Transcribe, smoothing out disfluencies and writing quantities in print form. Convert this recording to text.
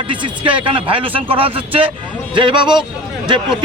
36কে এখানে ভায়োলেশন করা যাচ্ছে, যে এভাবে যে প্রতি।